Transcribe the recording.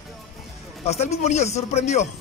Hasta el mismo niño se sorprendió.